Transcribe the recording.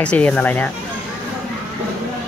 Accident อะไรเนี่ย